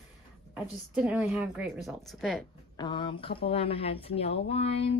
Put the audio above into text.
I just didn't really have great results with it. A couple of them I had some yellow lines.